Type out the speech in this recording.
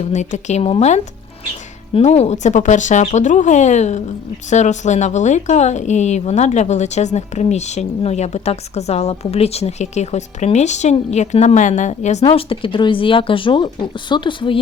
Такий момент. Ну, це по-перше, а по-друге, це рослина велика і вона для величезних приміщень. Ну, я би так сказала, публічних якихось приміщень, як на мене. Я знову ж таки, друзі, я кажу суто свої.